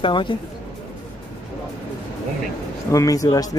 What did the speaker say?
Aka? 10 ming. 10 ming so'rashdi.